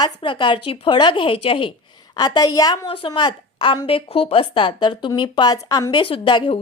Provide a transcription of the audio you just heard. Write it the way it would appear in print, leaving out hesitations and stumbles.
5 प्रकारची फळं घ्यायची आहे. आता या मोसमात आंबे खूप असतात, तर तुम्ही 5 आंबे सुद्धा घेऊ.